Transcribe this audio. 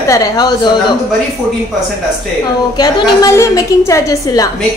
ಹೌದು. ನಮ್ದು ಬರೀ 14% ಅಷ್ಟೇ. ಓಕೆ, ಅದು ನಿಮ್ಮಲ್ಲಿ ಮೇಕಿಂಗ್ ಚಾರ್ಜಸ್ ಇಲ್ಲ.